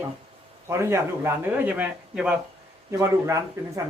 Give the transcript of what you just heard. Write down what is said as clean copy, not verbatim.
ขออนุญาตลูกหลานเด้อ อย่าว่าลูกหลานเป็นจังซั่น